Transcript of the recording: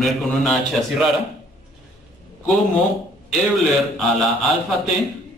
Con una H así rara, como Euler a la alfa t.